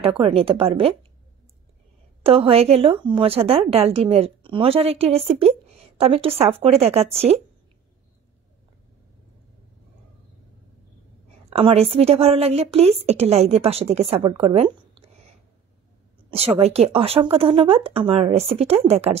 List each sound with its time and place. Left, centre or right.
0.2 s a woman's voice: centre
2.2 s a woman's voice: centre
11.5 s a woman's voice: centre